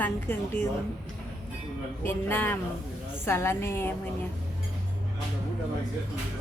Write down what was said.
สั่งเครื่องดื่ม เป็นน้ำสาระแหน่มื้อเนี้ย